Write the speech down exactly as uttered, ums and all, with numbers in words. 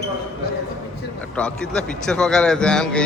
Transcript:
टॉकीतला picture बघायला येते आणि.